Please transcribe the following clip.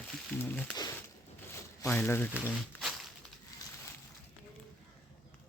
तुम्हाला पाहायला भेटत आहे.